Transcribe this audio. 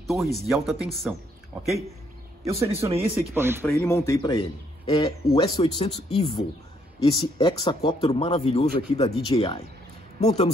Torres de alta tensão, ok? Eu selecionei esse equipamento para ele e montei para ele. É o S800 Evo, esse hexacóptero maravilhoso aqui da DJI. Montamos